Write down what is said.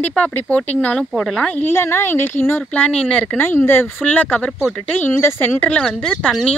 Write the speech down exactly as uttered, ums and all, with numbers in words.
கண்டிப்பாக அப்படி போட்டிங்கனாலும் போடலாம். இல்லைன்னா எங்களுக்கு இன்னொரு பிளான் என்ன இருக்குன்னா, இந்த ஃபுல்லாக கவர் போட்டுட்டு இந்த சென்டரில் வந்து தண்ணியும்.